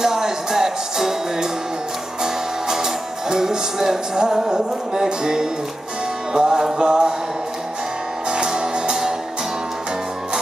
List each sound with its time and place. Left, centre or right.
0.0 s music: centre
8.3 s music: centre